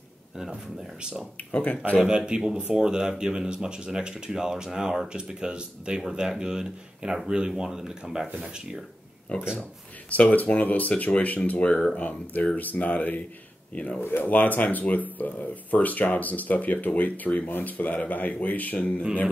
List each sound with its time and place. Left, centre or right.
1.5 s speech: left
2.0 s speech: centre
9.3 s speech: left